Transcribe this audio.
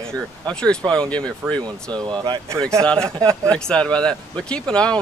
Sure. I'm sure he's probably gonna give me a free one, so right. Pretty excited. Pretty excited about that. But keep an eye on